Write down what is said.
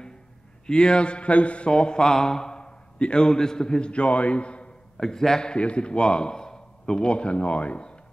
He hears close or far the oldest of his joys, exactly as it was, the water noise.